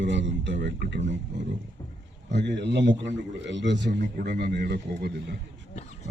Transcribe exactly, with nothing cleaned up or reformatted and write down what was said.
ಆದಂಥ ವೆಂಕಟರಮಣಪ್ಪನವರು, ಹಾಗೆ ಎಲ್ಲ ಮುಖಂಡರುಗಳು, ಎಲ್ಲರ ಹೆಸರನ್ನು ಕೂಡ ನಾನು ಹೇಳಕ್ ಹೋಗೋದಿಲ್ಲ.